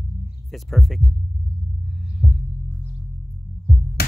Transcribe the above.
Fits perfect.